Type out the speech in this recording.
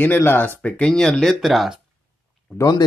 Tiene las pequeñas letras donde